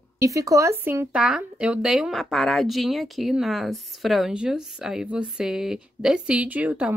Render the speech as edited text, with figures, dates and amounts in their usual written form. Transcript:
E ficou assim, tá? Eu dei uma paradinha aqui nas franjas, aí você decide o tamanho.